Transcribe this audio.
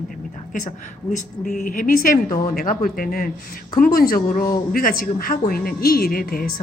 됩니다. 그래서 우리 혜미쌤도 내가 볼 때는 근본적으로 우리가 지금 하고 있는 이 일에 대해서.